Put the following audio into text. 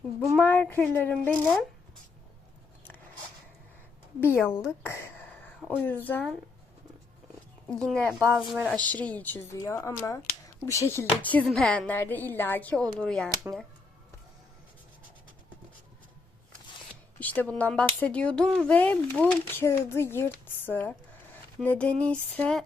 Bu markerlarım benim bir yıllık. O yüzden yine bazıları aşırı iyi çiziyor ama bu şekilde çizmeyenler de illaki olur yani. İşte bundan bahsediyordum ve bu kağıdı yırttı. Nedeni ise